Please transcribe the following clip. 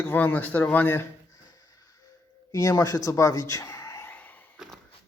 Sterowanie i nie ma się co bawić.